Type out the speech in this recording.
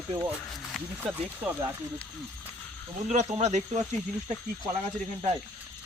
জিনিসটা দেখতে হবে আসলে কি। তো বন্ধুরা, তোমরা দেখতে পাচ্ছ এই জিনিসটা কি কলা গাছের এখানটায়।